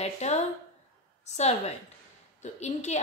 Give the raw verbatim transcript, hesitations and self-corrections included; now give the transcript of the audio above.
Better servant. तो इनके।